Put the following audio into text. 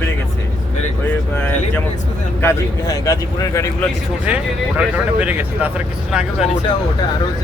বেড়ে গেছে। ওই যেমন গাজীপুরের গাড়িগুলো কিছু ওঠার কারণে বেড়ে গেছে। তাছাড়া কিছুদিন আগে গাড়ি ওটা আরো।